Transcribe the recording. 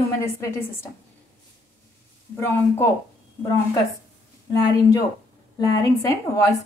Human respiratory system. Broncho, bronchus, laryngo, larynx and voice.